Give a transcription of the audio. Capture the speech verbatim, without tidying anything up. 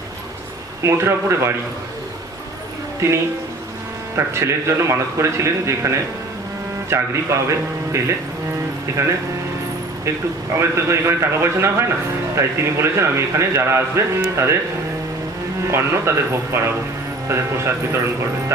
মথুরাপুরে বাড়ি। তিনি তার ছেলের জন্য মানত করেছিলেন যে এখানে চাকরি পাবে, পেলে এখানে একটু আমাদের তো এখানে টাকা পয়সা না হয় না, তাই তিনি বলেছেন আমি এখানে যারা আসবে তাদের অন্ন তাদের ভোগ করাবো, তাদের প্রসাদ বিতরণ করবে।